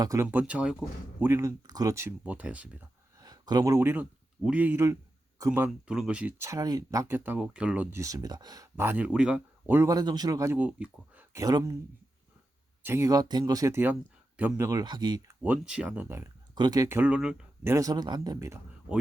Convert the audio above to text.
그는 번창하였고 우리는 그렇지 못하였습니다. 그러므로 우리는 우리의 일을 그만두는 것이 차라리 낫겠다고 결론 짓습니다. 만일 우리가 올바른 정신을 가지고 있고 게으름쟁이가 된 것에 대한 변명을 하기 원치 않는다면 그렇게 결론을 내려서는 안 됩니다.